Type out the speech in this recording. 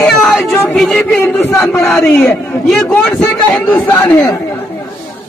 आज जो बीजेपी हिंदुस्तान बना रही है, ये गोडसे का हिंदुस्तान है।